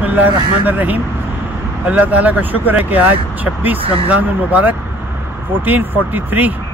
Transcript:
बिस्मिल्लाहिर्रहमानिर्रहीम। अल्लाह ताला का शुक्र है कि आज 26 रमज़ान मुबारक 1443।